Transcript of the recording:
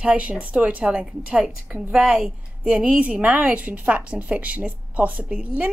Storytelling can take to convey the uneasy marriage between fact and fiction is possibly limited.